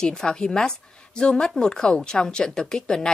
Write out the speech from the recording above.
Pháo HIMARS, dù mất một khẩu trong trận tập kích tuần này.